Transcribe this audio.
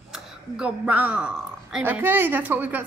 Anyway. Okay, that's what we've got.